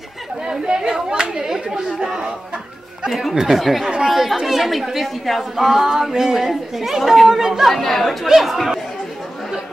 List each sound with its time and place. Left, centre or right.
0.5 s chatter: centre
3.1 s speech: centre
3.3 s a woman's voice: centre
3.6 s a woman's voice: centre
7.7 s speech: centre